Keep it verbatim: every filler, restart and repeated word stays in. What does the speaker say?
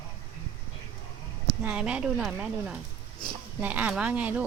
ไหนแม่ดูหน่อยแม่ดูหน่อย ไหนอ่านว่าไงลูก